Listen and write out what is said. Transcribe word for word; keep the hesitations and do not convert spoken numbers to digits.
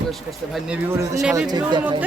করছে ভাই, নেভি ব্লুর নেভি ব্লুর মধ্যে।